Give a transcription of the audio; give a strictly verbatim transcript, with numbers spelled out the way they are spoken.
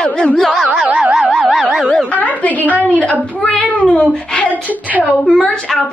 I'm thinking I need a brand new head-to-toe merch outfit.